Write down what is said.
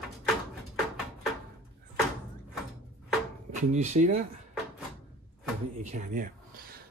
Can you see that? I think you can, yeah.